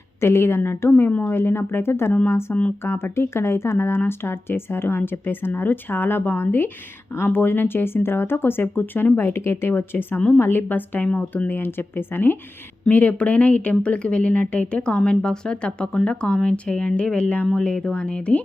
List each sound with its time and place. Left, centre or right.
0.2 s a woman's voice: left
1.3 s a woman's voice: left
2.2 s speech: left
2.8 s speech: left
8.6 s a woman's voice: left
10.7 s a woman's voice: left
11.0 s speech: left
11.5 s speech: left
12.9 s speech: left
17.5 s speech: centre